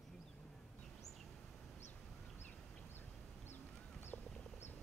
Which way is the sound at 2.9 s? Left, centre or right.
Left.